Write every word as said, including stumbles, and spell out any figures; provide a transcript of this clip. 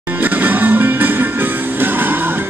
(no speech)